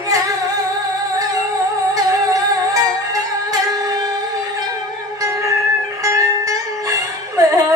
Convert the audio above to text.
Mẹ.